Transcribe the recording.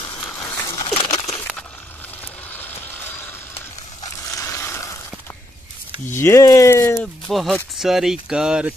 ये बहुत सारी कार।